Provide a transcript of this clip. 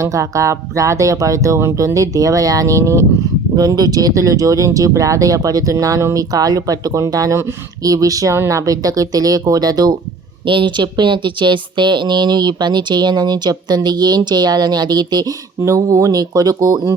కాక ప్రాధేయపడుతూ ఉంటుంది దేవయానిని. రెండు చేతులు జోడించి ప్రాధేయపడుతున్నాను, మీ కాళ్ళు పట్టుకుంటాను, ఈ విషయం నా బిడ్డకు తెలియకూడదు. నేను చెప్పినట్టు చేస్తే నేను ఈ పని చేయనని చెప్తుంది. ఏం చేయాలని అడిగితే నువ్వు నీ కొడుకు.